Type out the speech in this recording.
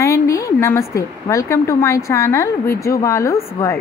Hi అండి, నమస్తే. Welcome to my channel Vijju Balu's world.